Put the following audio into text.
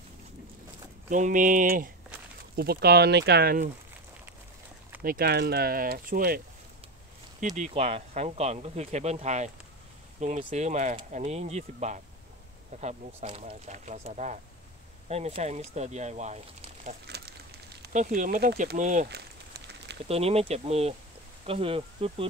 ลุงมี อุปกรณ์ในการ ช่วย ที่ดีกว่าครั้งก่อนก็คือ cable tie ลุงไปซื้อมาอันนี้ 20 บาท นะครับลุงสั่งมาจาก Lazada ไม่ใช่ Mr. DIY นะ ก็คือไม่ต้องเจ็บมือ แต่ตัวนี้ไม่เจ็บมือ ก็คือปืดปืด